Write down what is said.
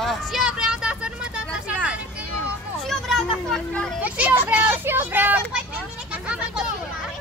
Și eu vreau, dar să nu mă dați așa tare, că eu Și eu vreau, dar foarte tare. Și eu vreau, și eu vreau. Păi pe mine ca să fac o filmare.